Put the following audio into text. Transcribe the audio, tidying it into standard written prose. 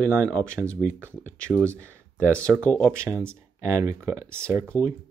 Polyline options, we choose the circle options and we circle.